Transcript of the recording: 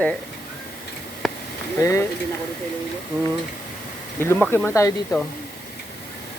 Eh, May kapatid din ako rin sa Iloilo. Lumaki man tayo dito.